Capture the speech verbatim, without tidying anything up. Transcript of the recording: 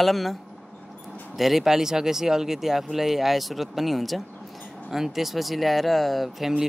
पालौँ न, धेरै पालिसकेपछि अलिकति आफूलाई आय स्रोत पनि हुन्छ। अनि त्यसपछि ल्याएर फ्यामिली।